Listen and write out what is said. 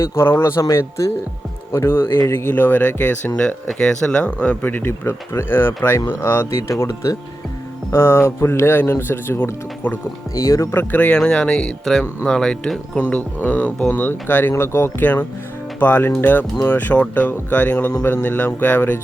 കുറവുള്ള സമയത്ത് ഒരു 7 കിലോ വരെ കേസല്ല PDT prime ആ തീറ്റ കൊടുത്ത് പുല്ല് അതിനനുസരിച്ച് കൊടുക്കും. ഈ ഒരു പ്രക്രിയയാണ് ഞാൻ ഇത്രയും നാളായിട്ട് കൊണ്ടു പോകുന്നത്. കാര്യങ്ങളൊക്കെ ഓക്കെയാണ്. പാലിന്റെ ഷോർട്ട് കാര്യങ്ങളൊന്നും വരുന്നില്ല. നമുക്ക് ആവറേജ്.